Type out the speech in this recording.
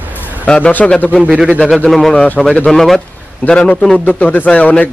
দর্শক, এতক্ষণ ভিডিওটি দেখার জন্য সবাইকে ধন্যবাদ। যারা নতুন উদ্যোক্তা হতে চায়, অনেক।